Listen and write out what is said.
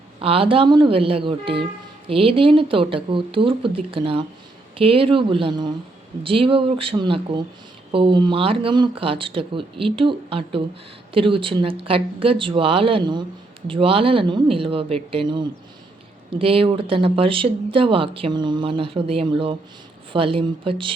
ఆదామును వెళ్ళగొట్టి ఏదెను తోటకు తూర్పు దిక్కున కెరూబులను జీవవృక్షమునకు పోవు మార్గమును కాచుటకు ఇటు అటు తిరుగుచున్న ఖడ్గ జ్వాలలను నిలువబెట్టెను. దేవుడు తన పరిశుద్ధ వాక్యమును మన హృదయంలో ఫలింప.